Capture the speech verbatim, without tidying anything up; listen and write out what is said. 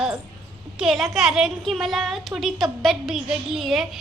केला, कारण की मला थोडी तब्येत बिघडली आहे.